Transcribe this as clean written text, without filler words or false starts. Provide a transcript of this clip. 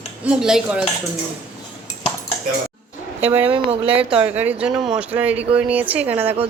মোগলাই করার জন্য। এবার আমি মোগলাইয়ের তরকারির জন্য মশলা রেডি করে নিয়েছি। এখানে দেখো।